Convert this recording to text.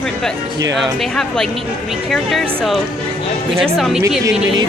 But they have like meet and greet characters, so we just saw Mickey and Minnie.